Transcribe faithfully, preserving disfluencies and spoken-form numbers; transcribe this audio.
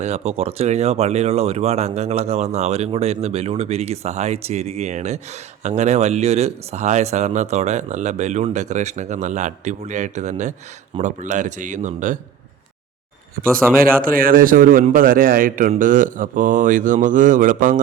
അപ്പോൾ കുറച്ച് കഴിഞ്ഞപ്പോൾ പള്ളിയിലുള്ള ഒരുപാട് അംഗങ്ങളൊക്കെ വന്ന് അവരും കൂടെ ഇരുന്ന് ബലൂണ് പിരിക്കി സഹായിച്ച് തരികയാണ്. അങ്ങനെ വലിയൊരു സഹായ സഹകരണത്തോടെ നല്ല ബലൂൺ ഡെക്കറേഷനൊക്കെ നല്ല അടിപൊളിയായിട്ട് തന്നെ നമ്മുടെ പിള്ളേർ ചെയ്യുന്നുണ്ട്. ഇപ്പോൾ സമയം രാത്രി ഏകദേശം ഒരു ഒൻപതര ആയിട്ടുണ്ട്. അപ്പോൾ ഇത് നമുക്ക് വെളുപ്പാങ്കാലം.